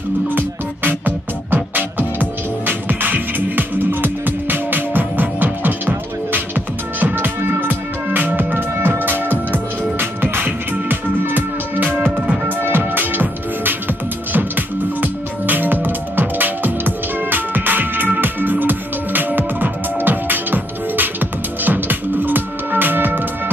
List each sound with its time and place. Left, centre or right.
0.3 s music: right